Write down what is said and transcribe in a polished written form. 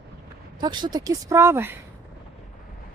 Так що такі справи.